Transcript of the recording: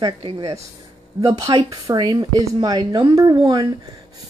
Expecting this. The pipe frame is my number one.